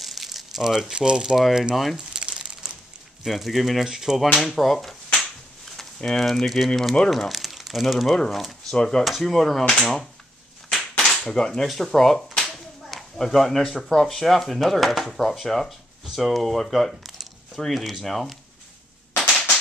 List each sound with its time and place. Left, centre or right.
0.0 s crumpling: centre
1.3 s speech: centre
2.0 s a sound: centre
3.3 s speech: centre
8.7 s speech: centre
9.0 s speech: centre
10.7 s a sound: centre
11.6 s speech: centre